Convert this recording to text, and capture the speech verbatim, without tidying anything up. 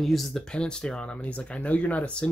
Uses the penance stare on him, and he's like, I know you're not a